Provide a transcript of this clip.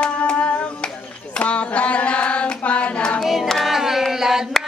Sa tanang panahon. Kinahilad.